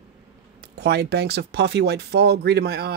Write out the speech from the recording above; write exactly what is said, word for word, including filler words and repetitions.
Quiet banks of puffy white fog greeted my eyes.